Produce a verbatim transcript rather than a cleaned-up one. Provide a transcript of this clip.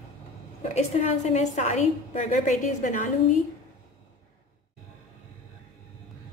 तो इस तरह से मैं सारी बर्गर पैटीज़ बना लूँगी।